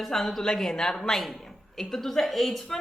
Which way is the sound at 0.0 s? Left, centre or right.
Centre.